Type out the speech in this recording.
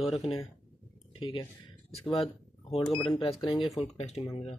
रखना है, ठीक है। इसके बाद होल्ड का बटन प्रेस करेंगे, फुल कैपेसिटी मांगेगा।